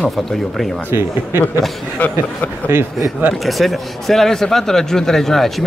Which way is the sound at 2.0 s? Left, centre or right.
Left.